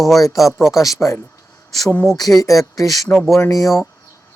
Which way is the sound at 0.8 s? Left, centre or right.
Left.